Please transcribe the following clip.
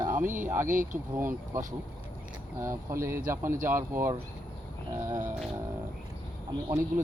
আমি আগে একটু ভ্রমণ পিপাসু, ফলে জাপানে যাওয়ার পর আমি অনেকগুলো।